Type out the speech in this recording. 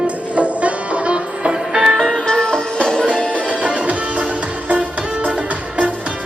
(no speech)